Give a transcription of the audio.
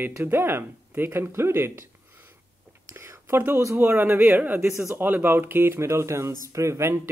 To them, they concluded. For those who are unaware, this is all about Kate Middleton's